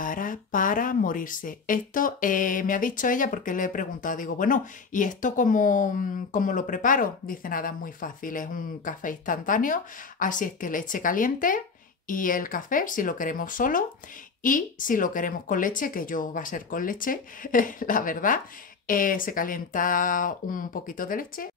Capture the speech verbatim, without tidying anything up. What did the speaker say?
Para, para morirse. Esto eh, me ha dicho ella porque le he preguntado, digo, bueno, ¿y esto cómo, cómo lo preparo? Dice, nada, es muy fácil, es un café instantáneo, así es que leche caliente y el café, si lo queremos solo, y si lo queremos con leche, que yo va a ser con leche, la verdad, eh, se calienta un poquito de leche.